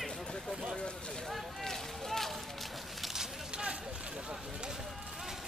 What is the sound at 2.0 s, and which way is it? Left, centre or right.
Run, centre.